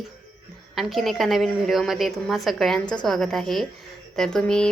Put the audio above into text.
आणखीन एका नवीन व्हिडिओमध्ये तुम्हा सगळ्यांचं स्वागत आहे. तर तुम्ही